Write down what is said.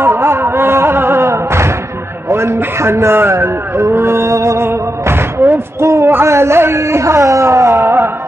وانحنى الأفق عليها.